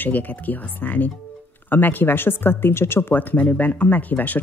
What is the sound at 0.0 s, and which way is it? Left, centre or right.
Speech, left.